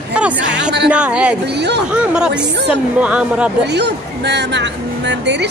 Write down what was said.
راه صحتنا هذه عامرة بالسم وعامره واليوم ما مدايرينش.